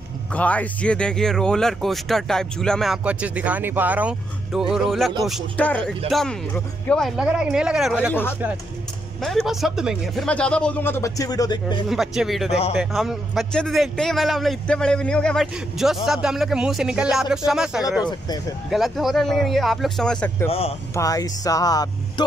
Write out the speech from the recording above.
Guys ये देखिए roller coaster type झूला, मैं आपको अच्छे से दिखा नहीं पा रहा हूँ। तो रोलर कोस्टर एकदम, क्यों भाई लग रहा है कि नहीं लग रहा है रोलर कोस्टर? मेरे पास शब्द नहीं है, फिर मैं ज्यादा बोल दूंगा तो बच्चे वीडियो देखते हैं। बच्चे वीडियो देखते हैं, हम बच्चे तो देखते ही, मतलब हम लोग इतने बड़े भी नहीं हो गए, बट जो शब्द हम लोग के मुंह से निकल रहा है आप लोग समझ सकते हो। सकते हैं, फिर गलत होता है लेकिन ये आप लोग समझ सकते हो। भाई साहब।